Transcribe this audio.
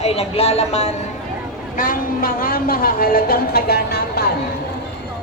Ay naglalaman ng mga mahahalagang kaganapan.